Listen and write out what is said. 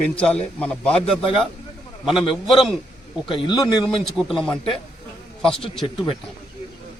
పెంచాలి. మన బాధ్యతగా మనం ఎవ్వరం ఒక ఇల్లు నిర్మించుకుంటున్నామంటే ఫస్ట్ చెట్టు పెట్టాలి.